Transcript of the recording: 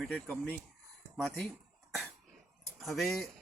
Limited કંપનીમાંથી. હવે.